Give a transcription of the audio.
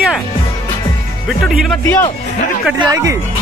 है बिट्टू, ढील मत दियो, नहीं तो कट जाएगी।